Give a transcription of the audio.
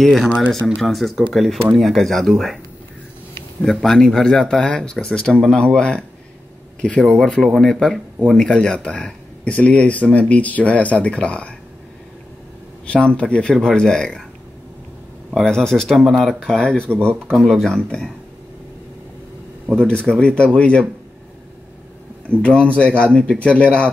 ये हमारे San Francisco California का जादू है। जब पानी भर जाता है उसका सिस्टम बना हुआ है कि फिर ओवरफ्लो होने पर वो निकल जाता है, इसलिए इस समय बीच जो है ऐसा दिख रहा है। शाम तक ये फिर भर जाएगा। और ऐसा सिस्टम बना रखा है जिसको बहुत कम लोग जानते हैं। वो तो डिस्कवरी तब हुई जब ड्रोन से एक आदमी पिक्चर ले रहा।